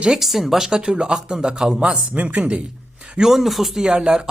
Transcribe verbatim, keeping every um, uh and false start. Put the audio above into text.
Başka türlü aklında kalmaz. Mümkün değil. Yoğun nüfuslu yerler,